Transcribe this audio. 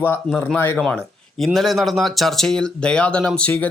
നിർണായകമാണ്. ഇന്നലെ നടന്ന ചർച്ചയിൽ ദയാധനം.